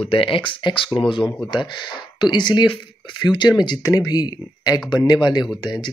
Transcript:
होता है, x x chromosome होता है। तो इसलिए फ्यूचर में जितने भी एग बनने वाले होते हैं,